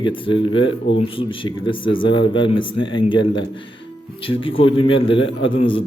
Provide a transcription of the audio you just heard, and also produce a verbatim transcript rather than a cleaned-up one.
getirir ve olumsuz bir şekilde size zarar vermesini engeller. Çizgi koyduğum yerlere adınızı,